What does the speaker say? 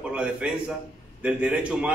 Por la defensa del derecho humano.